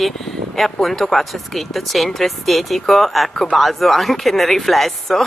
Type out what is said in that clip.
E appunto qua c'è scritto centro estetico, ecco Baso anche nel riflesso.